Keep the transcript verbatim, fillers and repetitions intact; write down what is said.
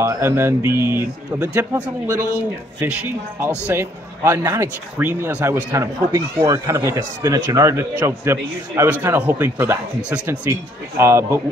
Uh, and then the, the dip was a little fishy, I'll say. Uh, not as creamy as I was kind of hoping for, kind of like a spinach and artichoke dip. I was kind of hoping for that consistency, uh, but